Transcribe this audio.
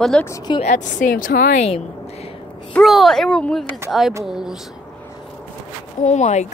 But looks cute at the same time. Bro, it removed its eyeballs. Oh my.